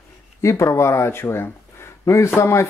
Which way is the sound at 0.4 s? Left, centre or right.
Left.